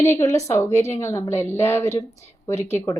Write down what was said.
ഇങ്ങനെയൊക്കെയുള്ള സൗകര്യങ്ങൾ നമ്മളെല്ലാവരും ഒരുക്കി കൊടുക്കണം.